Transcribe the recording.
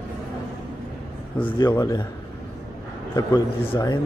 Сделали такой дизайн.